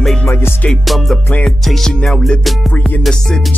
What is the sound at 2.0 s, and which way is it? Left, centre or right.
Music, left.